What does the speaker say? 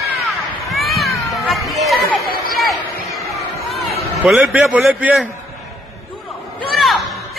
Ponle el pie, ponle el pie. ¡Duro! ¡Duro!